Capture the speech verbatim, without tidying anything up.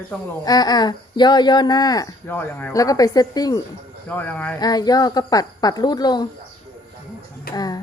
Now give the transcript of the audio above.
ต้องลง อ่าอ่าย่อย่อหน้า ย่อยังไงวะ แล้วก็ไป setting ย่อยังไง อ่าย่อก็ปัดปัดรูดลง อ่า